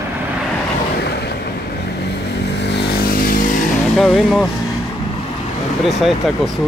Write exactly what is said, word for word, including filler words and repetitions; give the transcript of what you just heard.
Acá vemos la empresa esta.